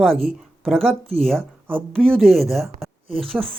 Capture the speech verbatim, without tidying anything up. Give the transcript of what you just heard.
ಪ್ರಗತಿಯ ಅಭ್ಯುದಯದ ಯಶಸ್ಸು.